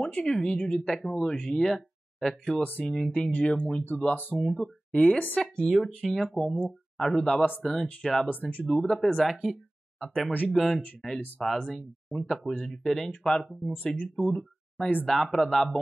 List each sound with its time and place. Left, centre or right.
0.0 s speech: centre
2.6 s speech: left
4.4 s speech: centre
8.3 s speech: centre
8.7 s speech: centre
11.1 s speech: left
11.4 s speech: centre
13.7 s speech: left
14.1 s speech: centre